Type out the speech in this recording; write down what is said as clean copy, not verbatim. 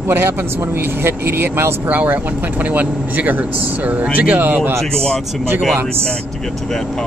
What happens when we hit 88 miles per hour at 1.21 gigahertz or gigawatts? I need more gigawatts in my battery pack to get to that power.